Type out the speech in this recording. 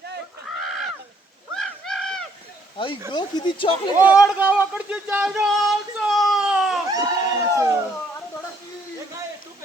आई गो, किती चॉकलेट. गावाकडची.